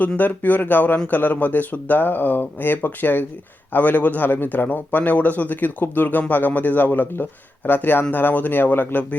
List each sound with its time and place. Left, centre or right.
0.2 s speech: left